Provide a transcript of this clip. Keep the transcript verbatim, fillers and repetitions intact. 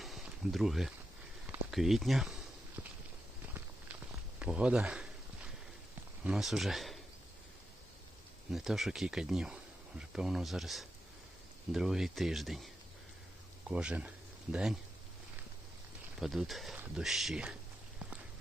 друге квітня. Погода у нас уже не то що кілька днів, вже, певно, зараз другий тиждень. Кожен день падуть дощі.